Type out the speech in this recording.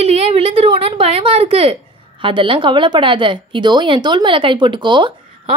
இல்லையே விழுந்துருவோன்னு பயமா இருக்கு. அதெல்லாம் கவலைப்படாத, இதோ என் தோள் மேல கை போட்டுக்கோ.